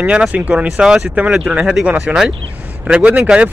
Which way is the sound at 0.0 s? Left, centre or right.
Right.